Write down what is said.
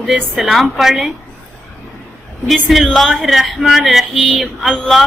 सलाम पढ़ लें। बिस्मिल्लाहिर्रहमानिर्रहीम।